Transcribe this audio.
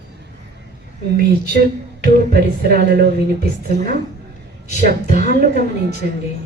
మీ చుట్టూ పరిసరాలలో వినిపిస్తున్న శబ్దాలను గమనించండి.